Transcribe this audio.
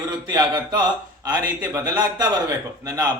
ನಿವೃತ್ತಿ ಆಗತ್ತೋ ಆ ರೀತಿ ಬದಲಾಗ್ತಾ ಬರಬೇಕು. ನನ್ನ.